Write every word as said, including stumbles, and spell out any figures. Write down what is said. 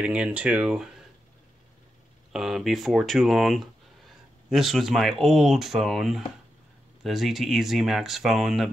Getting into uh, before too long. This was my old phone, the Z T E Z MAX phone.